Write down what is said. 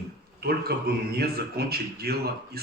Только бы мне закончить дело и.